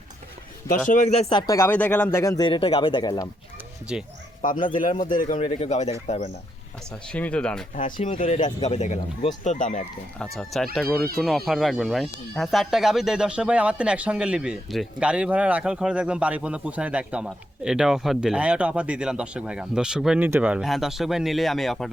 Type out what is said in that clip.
দর্শক ভাই, দেখ চারটা গাবি দেখালাম, দেখেন যে রেটে গাবি দেখালাম। জি। পাবনা জেলার মধ্যে এরকম রেটে কেউ গাবি দেখাতে পারবে না। আচ্ছা, সীমিত দামে। হ্যাঁ, সীমিত রেটে আজকে গাবি দেখালাম, গোস্তর দামে একদম। আচ্ছা, চারটা গরুর কোনো অফার রাখবেন ভাই? হ্যাঁ, চারটা গাবি দেয় দর্শক ভাই আমার তিনি একসঙ্গে নিবে। জি। গাড়ির ভাড়া রাখাল খরচ একদম বাড়ি পর্যন্ত পৌঁছানো দেখতো আমার। এটা অফার দিলে? হ্যাঁ, ওটা অফার দিয়ে দিলাম দর্শক ভাই। দর্শক ভাই নিতে পারবে? হ্যাঁ, দর্শক ভাই নিলে আমি অফার।